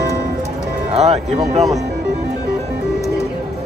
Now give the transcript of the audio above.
All right, keep them coming.